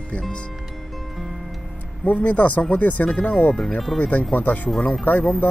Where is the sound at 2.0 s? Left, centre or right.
Left.